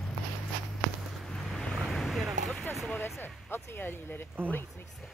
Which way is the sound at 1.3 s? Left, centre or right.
Centre.